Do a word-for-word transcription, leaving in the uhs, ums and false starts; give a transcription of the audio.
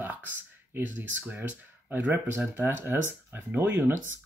Box, eight of these squares, I'd represent that as, I've no units,